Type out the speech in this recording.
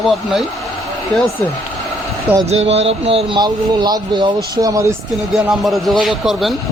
অভাব নাই, ঠিক আছে। তা যে ভাইয়ের আপনার মালগুলো লাগবে অবশ্যই আমার স্ক্রিনে দেওয়া নাম্বারে যোগাযোগ করবেন।